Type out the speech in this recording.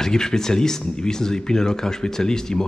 Es gibt Spezialisten, wissen Sie, ich bin ja da kein Spezialist, ich mache